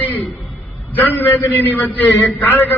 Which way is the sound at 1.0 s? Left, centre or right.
Left.